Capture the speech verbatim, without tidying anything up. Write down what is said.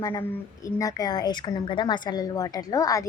మనం ఇందాక వేసుకున్నాం కదా మసాలాలు వాటర్లో, అది.